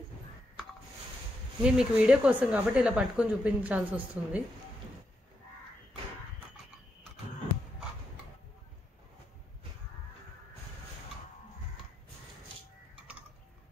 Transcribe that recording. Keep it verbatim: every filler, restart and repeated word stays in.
నేను మీకు వీడియో కోసం కాబట్టి ఇలా పట్టుకొని చూపించాల్సి వస్తుంది.